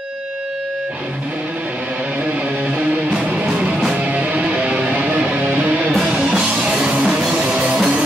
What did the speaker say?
(no speech)